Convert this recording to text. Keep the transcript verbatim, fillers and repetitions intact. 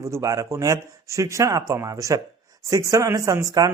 વધુ બાળકોને શિક્ષણ આપવામાં આવે છે. શિક્ષણ અને સંસ્કાર.